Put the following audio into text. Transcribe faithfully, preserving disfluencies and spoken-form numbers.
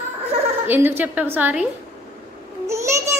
ఎందుకు చెప్పావు సారీ?